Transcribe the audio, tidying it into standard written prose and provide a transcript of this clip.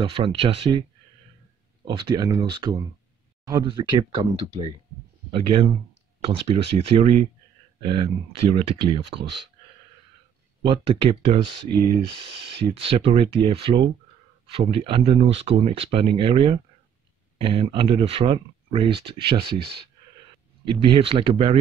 The front chassis of the undernose cone. How does the cape come into play? Again, conspiracy theory, and theoretically, of course. What the cape does is it separates the airflow from the undernose cone expanding area and under the front raised chassis. It behaves like a barrier.